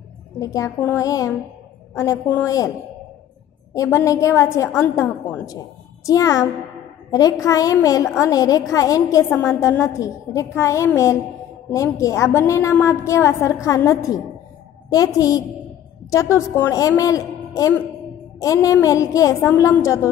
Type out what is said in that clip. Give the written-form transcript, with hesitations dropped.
એટલે કે આ ખૂણો એમ અને ખૂણો એલ એ બંને કેવા છે? અંતઃકોણ છે. જ્યાં રેખા એમએલ અને રેખા એન કે સમાંતર નથી. રેખા એમએલ ને એમ કે આ બંનેના માપ કેવા? સરખા નથી. તેથી ચતુષ્કોણ ML M NML કે સમલંબ.